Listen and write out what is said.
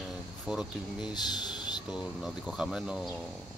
Φόρο τιμής στον αδικοχαμένο.